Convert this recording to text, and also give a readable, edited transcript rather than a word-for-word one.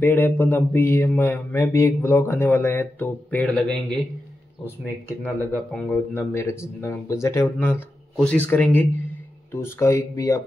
पेड़ है, पर अभी मैं भी एक ब्लॉग आने वाला है तो पेड़ लगाएंगे, उसमें कितना लगा पाऊंगा उतना, मेरा जितना बजट है उतना कोशिश करेंगे। तो उसका एक भी आप।